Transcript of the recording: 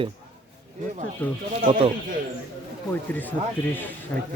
কত? 35, 36, 37।